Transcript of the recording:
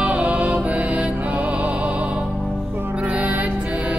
Veka. Pre